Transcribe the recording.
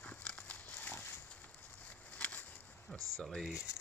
Oh, silly.